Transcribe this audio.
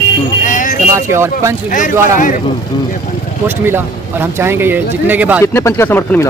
समाज के और पंच लोग द्वारा हमें पोस्ट मिला और हम चाहेंगे ये जीतने के बाद। कितने पंच का समर्थन मिला?